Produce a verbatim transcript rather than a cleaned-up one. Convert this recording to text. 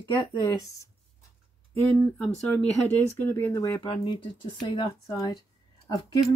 Get this in. I'm sorry, my head is going to be in the way, but I needed to see that side. I've given